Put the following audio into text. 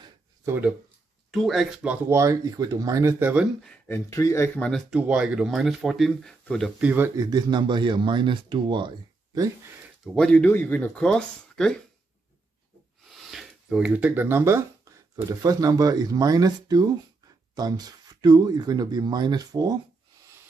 So the 2x plus y equal to minus 7 and 3x minus 2y equal to minus 14. So the pivot is this number here, minus 2y. Okay, so what you do, you're going to cross, okay? So you take the number. So the first number is minus 2 times 2 is going to be minus 4.